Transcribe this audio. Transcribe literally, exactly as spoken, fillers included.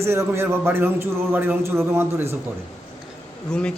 এসে এরকম এর বাড়ি ভাঙচুর, ওর বাড়ি ভাঙচুর, ওকে মারধর এসব করে। রুমে।